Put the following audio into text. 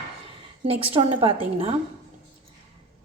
Next ஒன்று பார்த்தீங்கன்னா.